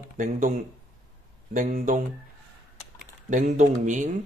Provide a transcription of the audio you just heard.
냉동민.